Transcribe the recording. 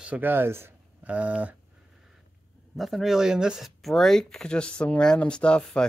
So guys, nothing really in this break, just some random stuff. I